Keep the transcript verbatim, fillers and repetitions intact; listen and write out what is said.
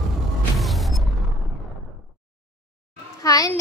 Hi.